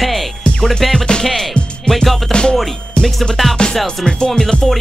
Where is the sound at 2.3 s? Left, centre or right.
Left.